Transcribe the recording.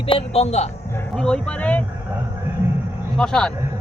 গঙ্গা, ওই পারে শ্মশান।